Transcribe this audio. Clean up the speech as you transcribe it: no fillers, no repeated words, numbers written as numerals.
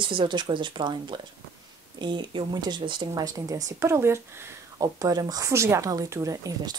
Fazer outras coisas para além de ler. E eu muitas vezes tenho mais tendência para ler ou para me refugiar na leitura em vez de